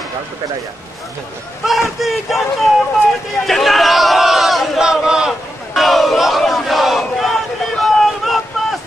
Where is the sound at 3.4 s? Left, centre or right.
Centre.